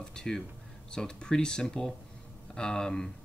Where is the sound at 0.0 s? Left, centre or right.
Centre.